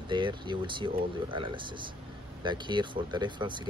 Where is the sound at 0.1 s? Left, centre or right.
Centre.